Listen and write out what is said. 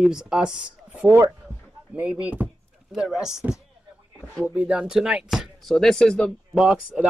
Leaves us 4. Maybe the rest will be done tonight. So this is the box.